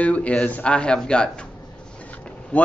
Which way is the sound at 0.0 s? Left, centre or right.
Centre.